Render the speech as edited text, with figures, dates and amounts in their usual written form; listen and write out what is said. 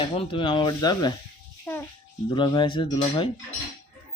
এখন তুমি আমার বাড়ি যাবে? হ্যাঁ। দুলা ভাই আছে, দুলা ভাই।